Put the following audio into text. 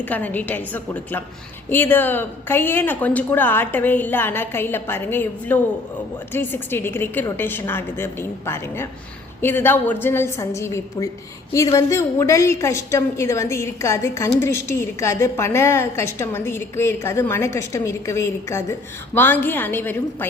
இதுக்கான டீட்டெயில்ஸை கொடுக்கலாம். இது கையே நான் கொஞ்சம் கூட ஆட்டவே இல்லை. ஆனால் கையில் பாருங்கள் எவ்வளோ 360 டிகிரிக்கு ரொட்டேஷன் ஆகுது அப்படின்னு பாருங்கள். இதுதான் ஒரிஜினல் சஞ்சீவி புல். இது வந்து உடல் கஷ்டம் இது வந்து இருக்காது, கண் திருஷ்டி இருக்காது, பண கஷ்டம் வந்து இருக்கவே இருக்காது, மன கஷ்டம் இருக்கவே இருக்காது. வாங்கி அனைவரும்.